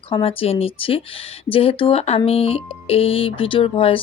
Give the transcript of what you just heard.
ক্ষমা চেয়ে নিচ্ছি। যেহেতু আমি এই ভিডিওর ভয়েস।